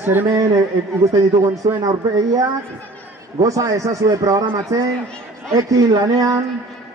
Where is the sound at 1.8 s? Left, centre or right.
Right.